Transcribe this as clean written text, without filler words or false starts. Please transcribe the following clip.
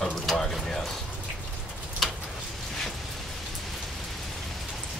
Covered wagon, yes.